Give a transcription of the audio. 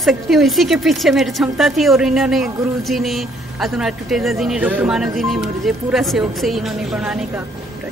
सकती हूँ, इसी के पीछे मेरी क्षमता थी। और इन्होंने गुरु जी ने, आत्मराज टुटेजा जी ने, डॉक्टर मानव जी ने मुझे पूरा सहयोग से इन्होंने बनाने का।